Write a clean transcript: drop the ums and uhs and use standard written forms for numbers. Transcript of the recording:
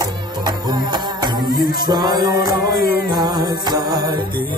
Do you try on all your nights like this?